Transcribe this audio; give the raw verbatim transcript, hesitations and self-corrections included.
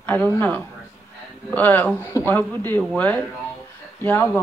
I don't know. But whoever did what, y'all gonna.